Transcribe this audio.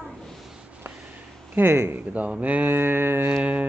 오케이. 그 다음에.